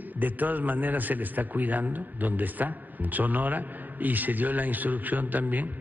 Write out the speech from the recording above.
De todas maneras se le está cuidando donde está, en Sonora, y se dio la instrucción también.